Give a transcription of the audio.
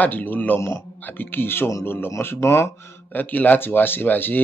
Ló lọ́mọ àbí kì í ṣòun ló lọ́mọ, ṣùgbọ́n kí láti wá ṣe báyìí ṣe.